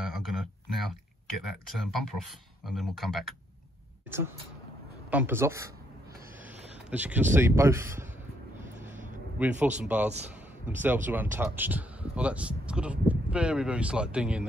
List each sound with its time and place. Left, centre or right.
0.0 s a sound: centre
1.8 s speech: centre
5.1 s speech: centre
6.9 s speech: centre
9.4 s speech: centre